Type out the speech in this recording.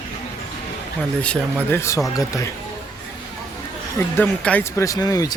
मलेशियामध्ये स्वागत आहे. एकदम काहीच प्रश्न नाही विचार.